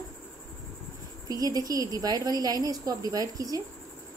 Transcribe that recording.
फिर ये देखिए ये डिवाइड वाली लाइन है, इसको आप डिवाइड कीजिए।